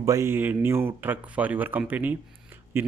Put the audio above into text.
Buy a new truck for your company, you